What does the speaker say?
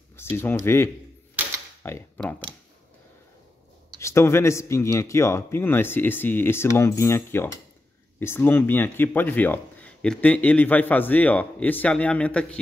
Vocês vão ver. Aí, pronto. Estão vendo esse pinguinho aqui, ó? Pingo não, esse lombinho aqui, ó. Esse lombinho aqui, pode ver, ó. Ele vai fazer, ó, esse alinhamento aqui.